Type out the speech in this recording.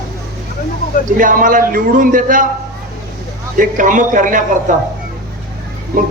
तुम्ही आम्हाला निवडून देता हे काम करण्याकरता. मग.